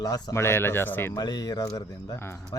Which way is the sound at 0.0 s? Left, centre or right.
Left.